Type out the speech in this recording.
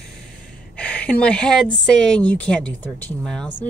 In my head saying, you can't do 13 miles.